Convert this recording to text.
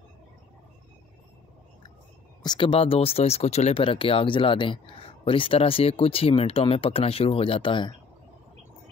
उसके बाद दोस्तों इसको चूल्हे पर रख के आग जला दें और इस तरह से ये कुछ ही मिनटों में पकना शुरू हो जाता है।